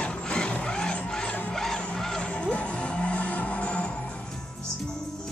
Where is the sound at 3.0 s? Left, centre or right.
Left.